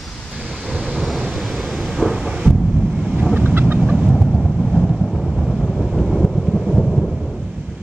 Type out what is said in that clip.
(no speech)